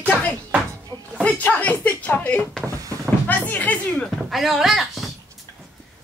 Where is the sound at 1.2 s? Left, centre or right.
Centre.